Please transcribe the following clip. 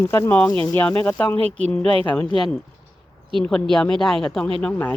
ก็มองอย่างเดียวแม่ก็ต้องให้กินด้วยค่ะเพื่อนๆ กินคนเดียวไม่ได้ค่ะต้องให้น้องหมา